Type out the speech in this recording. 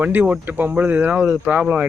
வண்டி ஓட்டு போகும்பொழுது எதனா ஒரு ப்ராப்ளம்.